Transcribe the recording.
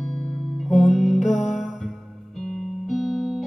온다.